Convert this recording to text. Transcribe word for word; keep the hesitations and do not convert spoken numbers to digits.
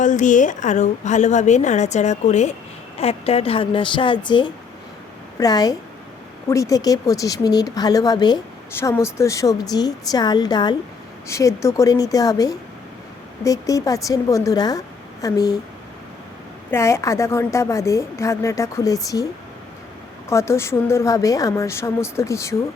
জল দিয়ে আরও ভালোভাবে নাড়াচাড়া করে একটা ঢাকনার সাহায্যে প্রায় কুড়ি থেকে পঁচিশ মিনিট ভালোভাবে সমস্ত সবজি, চাল, ডাল সেদ্ধ করে নিতে হবে। দেখতেই পাচ্ছেন বন্ধুরা, আমি প্রায় আধা ঘন্টা বাদে ঢাকনাটা খুলেছি। কত সুন্দরভাবে আমার সমস্ত কিছু।